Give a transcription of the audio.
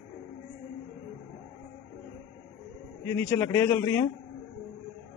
ये नीचे लकड़ियाँ जल रही हैं।